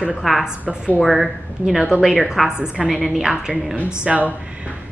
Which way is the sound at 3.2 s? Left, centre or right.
Centre.